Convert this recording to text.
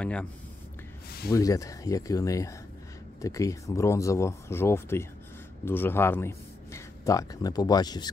Вигляд, який у неї такий бронзово-жовтий, дуже гарний. Так, не побачив.